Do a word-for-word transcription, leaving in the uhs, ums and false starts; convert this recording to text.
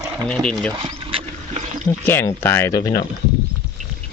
มันยังดิ้นอยู่ มันแกล้งตายตัวพี่น้อง